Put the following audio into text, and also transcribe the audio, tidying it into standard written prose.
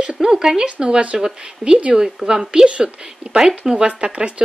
Ну, конечно, у вас же вот видео, вам пишут, и поэтому у вас так растет.